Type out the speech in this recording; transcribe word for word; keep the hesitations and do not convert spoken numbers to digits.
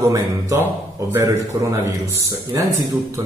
Argomento, ovvero il coronavirus. Innanzitutto